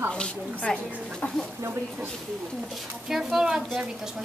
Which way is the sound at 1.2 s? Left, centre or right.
Left.